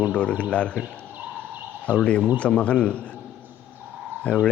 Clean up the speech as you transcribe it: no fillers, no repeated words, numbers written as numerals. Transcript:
கொண்டு வருகின்றார்கள். அவருடைய மூத்த மகன்.